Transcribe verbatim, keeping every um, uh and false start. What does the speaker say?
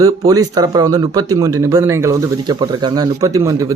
Police தரப்பில் வந்து முப்பத்தி மூன்று நிபந்தனைகள் வந்து விதிக்கப்பட்டிருக்காங்க. முப்பத்தி மூன்று.